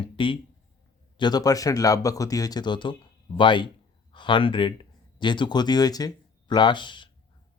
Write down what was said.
টি যত পার্সেন্ট লাভ বা ক্ষতি হয়েছে তত, বাই 100, যেহেতু ক্ষতি হয়েছে প্লাস।